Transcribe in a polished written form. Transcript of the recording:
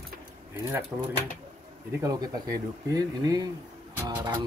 Nah, ini rak telurnya. Jadi kalau kita kehidupin ini.